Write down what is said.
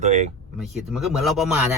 ตัวเอง ไม่คิดมันก็เหมือนเราประมาทอะ